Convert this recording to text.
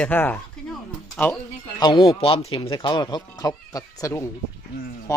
ห้า เอางูปลอมถิ่มใส่เขา เขาก็สะดุ้ง